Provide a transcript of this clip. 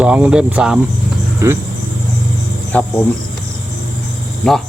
2เล่ม3 หืม ครับผม เนาะ